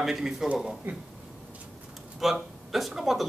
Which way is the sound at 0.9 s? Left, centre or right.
Right.